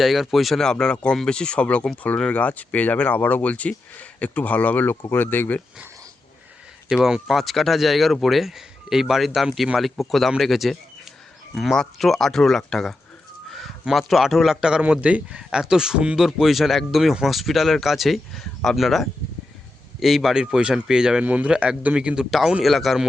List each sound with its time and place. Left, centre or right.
0.0 s speech: centre
0.6 s speech: centre
1.8 s speech: centre
2.3 s speech: left
7.3 s speech: centre
13.5 s a sound: centre
13.9 s a man's voice: centre
14.8 s speech: right
15.5 s a man's voice: centre
18.3 s a man's voice: centre
21.2 s a man's voice: right
22.6 s speech: centre